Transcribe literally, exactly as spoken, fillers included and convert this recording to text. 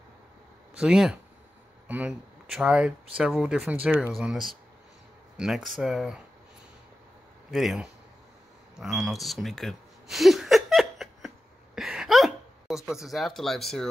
So yeah, I'm gonna try several different cereals on this next uh, video. I don't know if this is gonna be good. Ghostbusters Afterlife cereal.